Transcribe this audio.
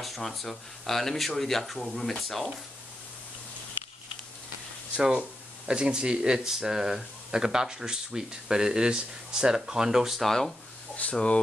Restaurant. So let me show you the actual room itself. So as you can see, it's like a bachelor suite, but it is set up condo style. So.